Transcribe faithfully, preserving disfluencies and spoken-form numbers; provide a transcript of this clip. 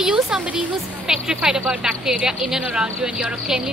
You somebody who's petrified about bacteria in and around you and you're a cleanliness